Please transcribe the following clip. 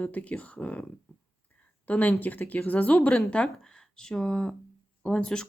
таких тоненьких таких зазубрин, так, що ланцюжком.